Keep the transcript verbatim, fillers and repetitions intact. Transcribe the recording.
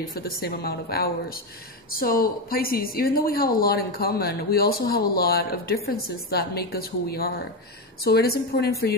For the same amount of hours. So Pisces, even though we have a lot in common, we also have a lot of differences that make us who we are. So it is important for you